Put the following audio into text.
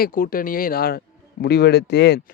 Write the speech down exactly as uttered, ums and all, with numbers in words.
கூட்டணியை நான் முடிவெடுத்தேன்.